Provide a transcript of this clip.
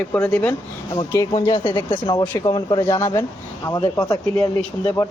করে দিবেন এবং কে কোন জায়গা থেকে দেখতেছেন অবশ্যই কমেন্ট করে জানাবেন। আমাদের কথা ক্লিয়ারলি শুনতে।